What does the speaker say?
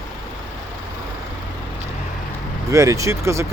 Двері чітко закриті.